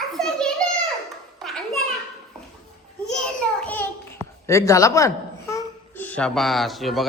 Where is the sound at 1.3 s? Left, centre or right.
Centre.